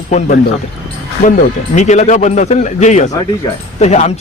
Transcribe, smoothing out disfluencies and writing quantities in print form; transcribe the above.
Phone बंद होते, बंद होते. मी केला तेव्हा बंद असेल, जेही असेल. ठीक आहे. तर हे आमची.